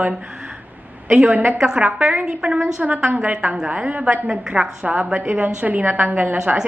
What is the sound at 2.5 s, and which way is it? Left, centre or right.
Speech, centre.